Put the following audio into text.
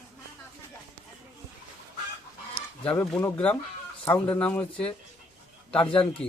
যাবে বনগ্রাম। সাউন্ডের নাম হচ্ছে টারজান কি।